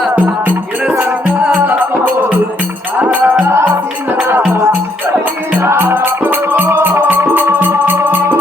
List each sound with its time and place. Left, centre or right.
0.9 s music: right
3.0 s music: right
5.5 s music: right